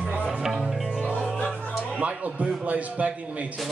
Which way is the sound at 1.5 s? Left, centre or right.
Right.